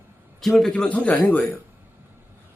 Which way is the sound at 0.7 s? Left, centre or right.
Centre.